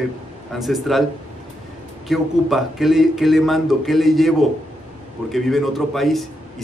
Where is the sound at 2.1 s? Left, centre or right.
Centre.